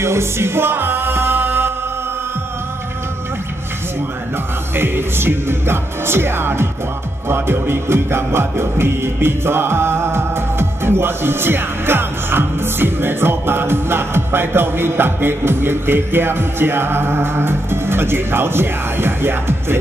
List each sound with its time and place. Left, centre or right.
0.0 s music: right
4.7 s music: right